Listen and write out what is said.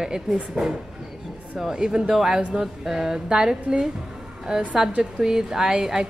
Ethnicity. So even though I was not directly subject to it, I